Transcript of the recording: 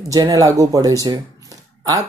જેને લાગુ પડે છે. આ.